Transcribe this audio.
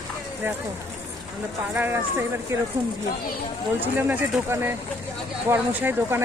দেখো আমাদের পাড়ার রাস্তা এবার কীরকম ভিড়। বলছিলাম না যে দোকানে বর্মশাই দোকানে।